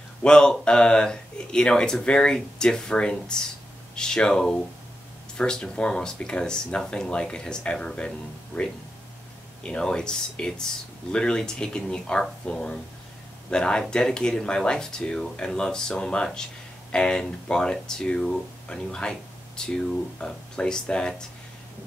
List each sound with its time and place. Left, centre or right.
0.2 s speech: centre